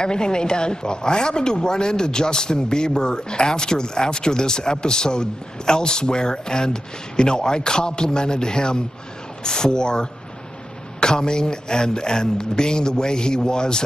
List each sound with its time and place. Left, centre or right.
0.0 s speech: left